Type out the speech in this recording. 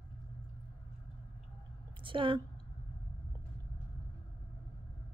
Tja.